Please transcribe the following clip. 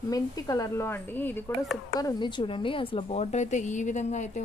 మెంతి కలర్లో అండి. ఇది కూడా సూపర్ ఉంది చూడండి. అసలు బార్డర్ అయితే ఈ విధంగా అయితే.